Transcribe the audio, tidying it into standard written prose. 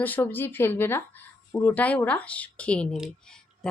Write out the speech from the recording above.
সবজি ফেলবে না, পুরোটাই ওরা খেয়ে নেবে।